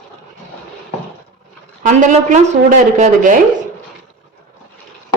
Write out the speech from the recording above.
அந்த அளவுக்குலாம் சூடாக இருக்காது கைஸ்.